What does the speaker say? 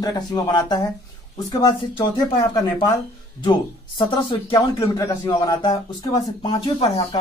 का सीमा बनाता है। उसके बाद से चौथे पर है आपका नेपाल जो 1751 किलोमीटर का सीमा बनाता है। उसके बाद से पांचवें पर है आपका।